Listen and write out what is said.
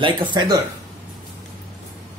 Like a feather.